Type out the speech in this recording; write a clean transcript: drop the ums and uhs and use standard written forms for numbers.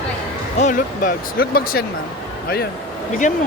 Oh, loot bags. Loot bags yan, ma'am. Ayun. Bigyan mo.